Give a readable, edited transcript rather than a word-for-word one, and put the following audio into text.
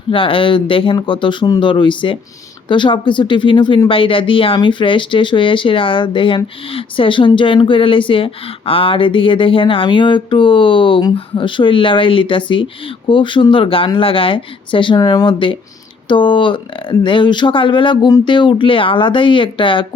দেখেন কত সুন্দর হইছে। তো সব কিছু টিফিন উফিন বাইরা দিয়ে আমি ফ্রেশ ট্রেশ হয়ে এসে দেখেন সেশন জয়েন করে লাইছে। আর এদিকে দেখেন আমিও একটু শরীর লড়াই লিতাছি, খুব সুন্দর গান লাগায় সেশনের মধ্যে। তো সকালবেলা ঘুমতে উঠলে আলাদাই একটা।